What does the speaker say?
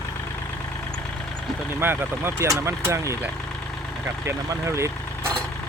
ตัวนี้มากก็ต้องมาเปลี่ยนน้ำมันเครื่องอีกแหละ นะครับเปลี่ยนน้ำมันไฮดรอลิก